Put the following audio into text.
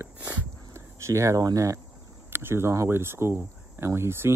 She had on that. She was on her way to school. And when he seen